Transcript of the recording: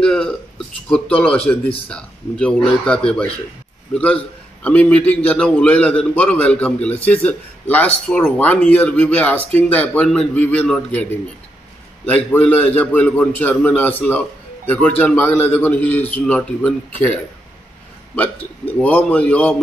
कोत्तलो अशें दिसता, म्हणजे उलयता ते भाशेन, because आमी मिटींग जेन्ना उलयला तेन्ना बरो welcome Kelo. See, last for one year we were asking the appointment, we were not getting it. Like पयलो हेज्या पयलो कोण चेअरमॅन आसलो ते कडच्यान मागले देखून he is not even care. But हो यो.